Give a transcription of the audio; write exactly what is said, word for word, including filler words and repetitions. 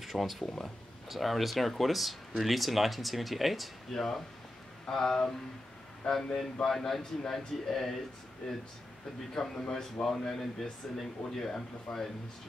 Transformer. So I'm just going to record this. Released in nineteen seventy-eight. Yeah. Um, and then by nineteen ninety-eight, it had become the most well-known and best-selling audio amplifier in history.